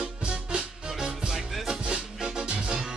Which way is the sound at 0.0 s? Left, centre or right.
Right.